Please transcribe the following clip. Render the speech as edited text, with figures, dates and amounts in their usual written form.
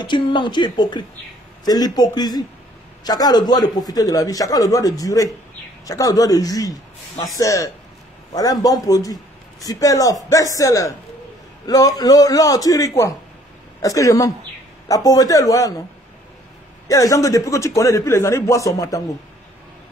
Tu mens, tu es hypocrite. C'est l'hypocrisie. Chacun a le droit de profiter de la vie. Chacun a le droit de durer. Chacun a le droit de jouir. Ma soeur, voilà un bon produit. Super Love, best-seller. L'or, tu ris quoi? Est-ce que je mens? La pauvreté est loyale, non? Il y a des gens que depuis que tu connais, depuis les années, ils boivent son matango.